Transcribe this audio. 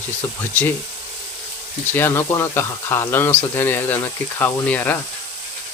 जसं भजे, ज्या न कोणा का खाल्लं नसतं त्याने एकदा नक्की खाऊन या रा.